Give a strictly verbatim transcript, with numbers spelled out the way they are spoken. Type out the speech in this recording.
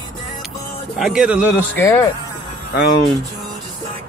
I get a little scared. Um,